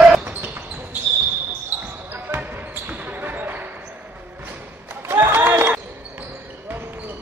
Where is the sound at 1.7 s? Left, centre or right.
Right.